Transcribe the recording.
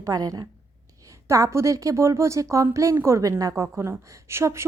পারে না। তো আপুদেরকে বলবো যে কমপ্লেন করবেন না কখনো, সব।